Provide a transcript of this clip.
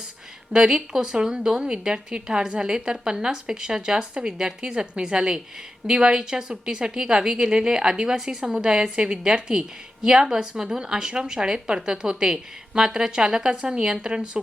दरीत कोसळून दोन विद्यार्थी ठार झाले तर 50पेक्षा जास्त विद्यार्थी जखमी झाले. दिवाळीच्या सुट्टीसाठी गावी गेलेले आदिवासी समुदायाचे विद्यार्थी या बसमधून आश्रमशाळेत परतत होते. मात्र चालकाचं नियंत्रण.